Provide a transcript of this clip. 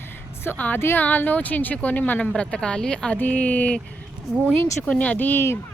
So అది ఆలోచించుకొని మనం బ్రతకాలి. అది ఊహించుకొని అది.